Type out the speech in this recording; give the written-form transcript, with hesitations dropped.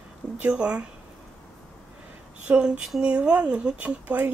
Да. Солнечные ванны очень полезны.